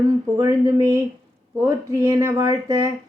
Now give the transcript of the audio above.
புகழ்ந்துமே போற்றியென வாழ்த்த.